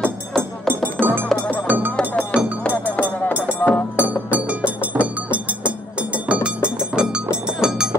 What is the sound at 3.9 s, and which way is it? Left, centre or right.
Music, centre.